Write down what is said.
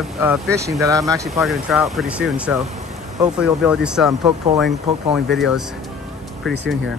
Fishing that I'm actually probably gonna try out pretty soon. So hopefully we'll be able to do some poke poling videos pretty soon here.